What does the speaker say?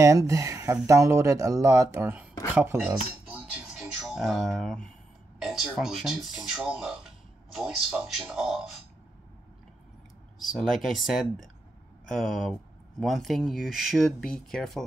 And I've downloaded a lot or a couple of Bluetooth control mode. Enter functions. Bluetooth control mode. Voice function off. So like I said, one thing you should be careful